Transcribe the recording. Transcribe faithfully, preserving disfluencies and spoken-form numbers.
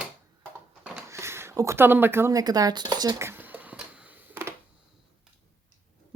Okutalım bakalım ne kadar tutacak.